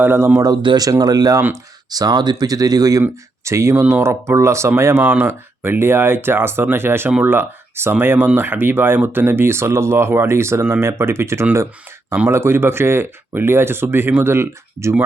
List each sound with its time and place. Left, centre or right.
0.0 s speech: right
0.3 s speech: right
3.4 s speech: right